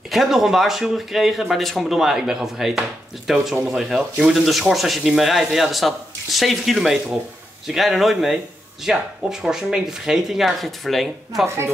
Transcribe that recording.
Ik heb nog een waarschuwing gekregen, maar dit is gewoon bedoel, ik ben gewoon vergeten. Dus doodzonde van je geld. Je moet hem dus schorsen als je het niet meer rijdt. En ja, er staat 7 kilometer op. Dus ik rijd er nooit mee. Dus ja, opschorsen, ben ik te vergeten, een jaartje te verlengen. Nou, Fucking.